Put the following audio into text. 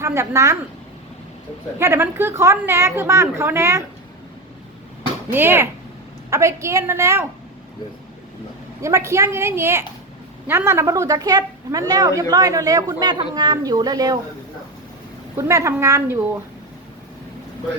ทำแบบนั้น แค่แต่มันคือค้อนแน่คือบ้านเขาแน่นี่ เอาไปกินนะแล้ว Yes. อย่ามาเคียงอยู่ในนี้ย้ำนั่นนะมาดูจะเคล็ดให้มันแล้วเรียบร้อยเร็วๆคุณแม่ทำงานอยู่เร็วๆคุณแม่ทำงานอยู่ But